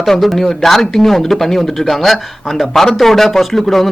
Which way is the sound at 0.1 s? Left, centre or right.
Centre.